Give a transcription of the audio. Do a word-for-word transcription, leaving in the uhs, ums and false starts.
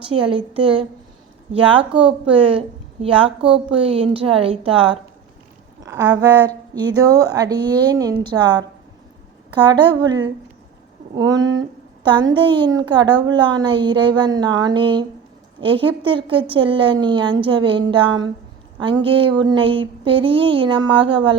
காட்சியளித்து, யாக்கோபு, யாக்கோபு என்று அழைத்தார். அவர், இதோ அடியேன் என்றார். கடவுள், உன் தந்தையின் கடவுளான இறைவன் நானே. எகிப்திற்குச் செல்ல நீ அஞ்ச வேண்டாம். அங்கே உன்னைப் பெரிய இனமாக.